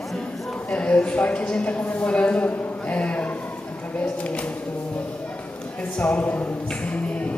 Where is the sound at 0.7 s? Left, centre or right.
Centre.